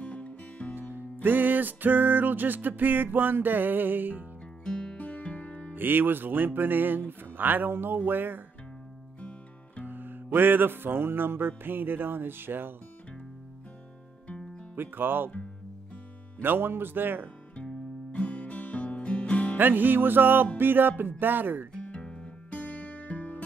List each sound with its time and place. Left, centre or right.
0.0 s music: left
0.7 s music: right
4.6 s music: centre
5.8 s music: right
9.8 s music: right
14.2 s music: left
14.8 s music: right
16.3 s music: right
18.1 s music: left
19.6 s music: right
21.2 s speech: right
21.8 s music: left